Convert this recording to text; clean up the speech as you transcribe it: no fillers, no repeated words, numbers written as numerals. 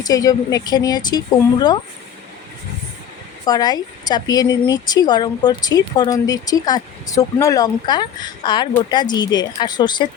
এই যে মেখে নিয়েছি কুমড়ো, কড়াই চাপিয়ে নিচ্ছি, গরম করছি, ফোড়ন দিচ্ছি শুকনো লঙ্কা আর গোটা জিরে আর সর্ষের।